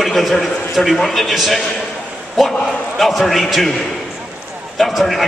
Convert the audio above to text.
Go 30, 31, did you say? One. Now 32. Now 30.